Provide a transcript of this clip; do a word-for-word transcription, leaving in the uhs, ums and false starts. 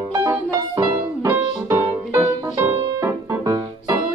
Я на солнышко гляжу. Все.